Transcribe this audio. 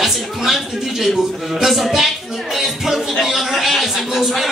I said, climbs the DJ booth, does a backflip, lands perfectly on her ass and goes right.